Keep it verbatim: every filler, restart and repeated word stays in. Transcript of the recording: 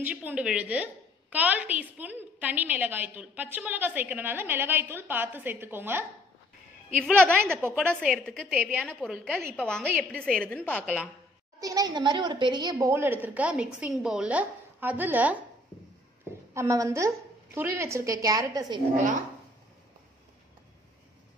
இஞ்சி பூண்டு விழுது, கால் டீஸ்பூன் தனி மிளகாய் தூள். பச்சை மிளகாய் சேர்க்கறதுனால மிளகாய் தூள் பார்த்து சேர்த்துக்கோங்க. இவ்வளோதான் இந்த பக்கோடா செய்யறதுக்கு தேவையான பொருட்கள். இப்போ வாங்க எப்படி செய்யறதுன்னு பார்க்கலாம். பார்த்தீங்கன்னா இந்த மாதிரி ஒரு பெரிய பவுல் எடுத்திருக்கேன், மிக்சிங் பவுலில். அதில் நம்ம வந்து துருவி வச்சிருக்க கேரட்டை சேர்த்துக்கலாம்.